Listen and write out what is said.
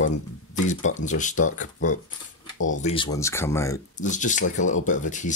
These buttons are stuck, but all these ones come out. There's just like a little bit of adhesive.